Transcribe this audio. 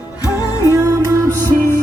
하염없이.